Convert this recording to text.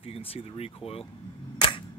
If you can see the recoil.